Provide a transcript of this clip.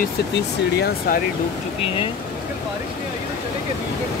20 से 30 सीढ़ियाँ सारी डूब चुकी हैं। बारिश नहीं आएगी तो चलेंगे।